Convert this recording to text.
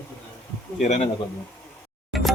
Sira na na.